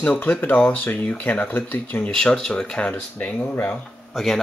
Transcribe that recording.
No clip at all, so you cannot clip it on your shirt, so it kind of just dangle around. Again,